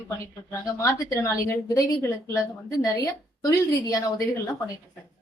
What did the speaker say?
பண்ணிட்டு இருக்காங்க. மாற்றுத்திறனாளிகள், விதவைகளுக்கு வந்து நிறைய தொழில் ரீதியான உதவிகள்லாம் பண்ணிட்டு இருக்காங்க.